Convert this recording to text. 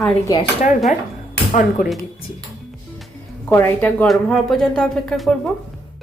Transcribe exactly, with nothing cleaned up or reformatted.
আর গ্যাসটা এবার অন করে দিচ্ছি। কড়াইটা গরম হওয়া পর্যন্ত অপেক্ষা করব।